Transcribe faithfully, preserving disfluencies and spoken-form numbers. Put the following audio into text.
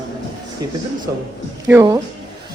Getirdin mi sabun? Yo.